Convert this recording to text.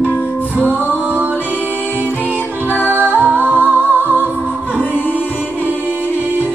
Falling in love with.